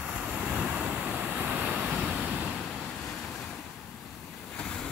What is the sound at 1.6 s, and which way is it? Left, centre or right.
Vehicle, centre.